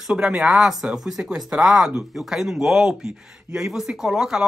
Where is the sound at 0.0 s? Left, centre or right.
Centre.